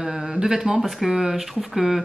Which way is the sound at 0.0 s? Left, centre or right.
Centre.